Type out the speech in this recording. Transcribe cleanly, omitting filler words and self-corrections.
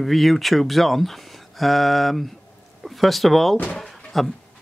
YouTube's on. First of all, I've